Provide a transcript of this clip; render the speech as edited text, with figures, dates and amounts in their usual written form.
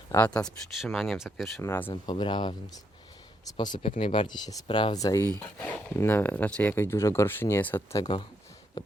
A ta z przytrzymaniem za pierwszym razem pobrała, więc sposób jak najbardziej się sprawdza i no, raczej jakoś dużo gorszy nie jest od tego.